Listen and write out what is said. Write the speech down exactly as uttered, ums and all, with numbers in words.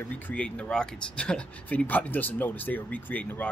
Recreating the Rockets. If anybody doesn't notice, they are recreating the Rockets.